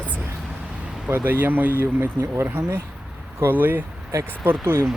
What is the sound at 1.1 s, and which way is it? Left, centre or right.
Speech, right.